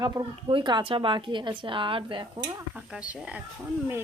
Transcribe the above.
কাপড় কই কাঁচা বাকি আছে। আর দেখো আকাশে এখন মেঘ।